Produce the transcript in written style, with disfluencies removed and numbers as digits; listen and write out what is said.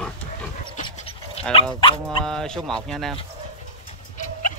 Rồi con số 1 nha anh em.